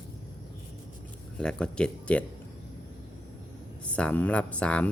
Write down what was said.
และก็ 77 สำหรับ 3